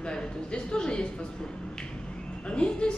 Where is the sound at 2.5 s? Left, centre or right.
Left.